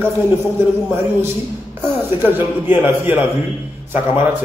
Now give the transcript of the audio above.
Fait un effort, vous allez vous marier aussi. Ah, c'est quel jaloux. Bien, la fille, elle a vu sa camarade.